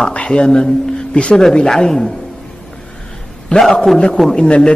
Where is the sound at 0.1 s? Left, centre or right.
Left; by 2.1 s centre.